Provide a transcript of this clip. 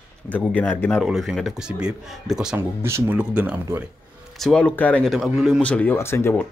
Gagu ginaar, ginaaru olof yi nga def ko si biir di ko sangu, gisuma lu ko gën a am doole. Si wàllu kaaraange tam ak lu lay musal yow ak sa njaboot.